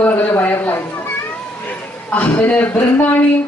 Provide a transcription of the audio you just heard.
വളരെ വൈറലായിരുന്നു. അവര് ബൃന്ദാണിയും.